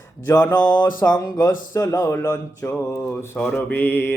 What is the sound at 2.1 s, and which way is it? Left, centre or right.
Mantra, left.